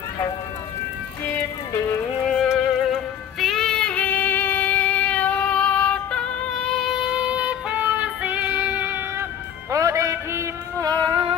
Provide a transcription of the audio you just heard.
同轉了，只要多歡笑，我哋添。